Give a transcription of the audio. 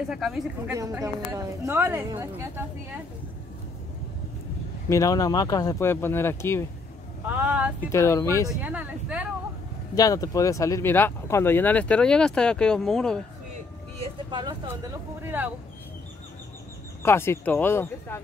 Esa camisa, ¿por qué te trajiste esa? No, le digo, es que esta sí es. Mira, una hamaca se puede poner aquí, ve. Ah, sí, y te dormís. Cuando llena el estero. Ya no te puedes salir. Mira, cuando llena el estero llega hasta aquellos muros, ve. Sí, y este palo hasta dónde lo cubrirá vos? Casi todo.